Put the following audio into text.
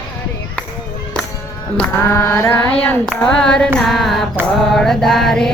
રે ખોલ્યા. મારા અંતરના પડદા રે.